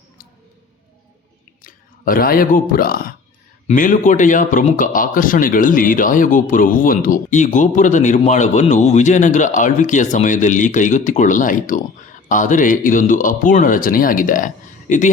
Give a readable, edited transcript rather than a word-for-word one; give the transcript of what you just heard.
ರಾಯಗೋಪುರ. ಮೇಲುಕೋಟೆಯ ಪ್ರಮುಖ ಆಕರ್ಷಣೆಗಳಲ್ಲಿ ರಾಯಗೋಪುರವೂ ಒಂದು. ಈ ಗೋಪುರದ ನಿರ್ಮಾಣವನ್ನು ವಿಜಯನಗರ ಆಳ್ವಿಕೆಯ ಸಮಯದಲ್ಲಿ ಕೈಗೆತ್ತಿಕೊಳ್ಳಲಾಯಿತು. ಆದರೆ ಇದೊಂದು ಅಪೂರ್ಣ ರಚನೆಯಾಗಿದೆ.